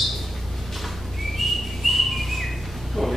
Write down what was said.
Come on.